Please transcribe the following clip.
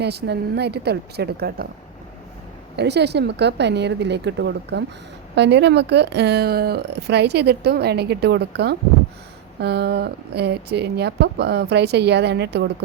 ശേഷം നന്നായിട്ട് തിളപ്പിച്ചെടുക്കാം കേട്ടോ. അതിനുശേഷം നമുക്ക് പനീർ ഇതിലേക്ക് ഇട്ട് കൊടുക്കാം. പനീർ നമുക്ക് ഫ്രൈ ചെയ്തിട്ടും വേണമെങ്കിൽ ഇട്ട് കൊടുക്കാം. ഞാൻ ഇപ്പോൾ ഫ്രൈ ചെയ്യാതെയാണ് ഇട്ട് കൊടുക്കുന്നത്.